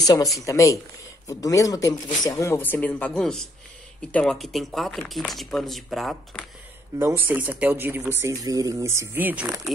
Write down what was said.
São assim também? Do mesmo tempo que você arruma, você mesmo bagunça? Então, aqui tem 4 kits de panos de prato. Não sei se até o dia de vocês verem esse vídeo,